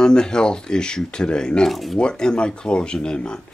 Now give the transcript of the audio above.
On the health issue today. Now, what am I closing in on?